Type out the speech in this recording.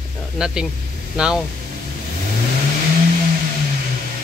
Nothing now.